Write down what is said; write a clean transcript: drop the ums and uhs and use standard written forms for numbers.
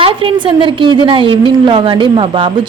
Hi friends అందరికీ, ఇది నా ఈవినింగ్ బ్లాగ్ అండి. మా బాబు.